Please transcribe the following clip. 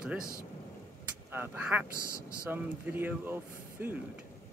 This, perhaps some video of food.